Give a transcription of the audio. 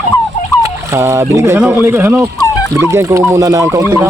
Binigyan ko muna ng kaunting.